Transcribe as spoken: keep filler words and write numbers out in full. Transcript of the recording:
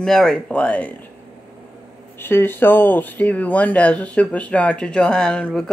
Mary played. She sold Stevie Wonder as a superstar to Johanna.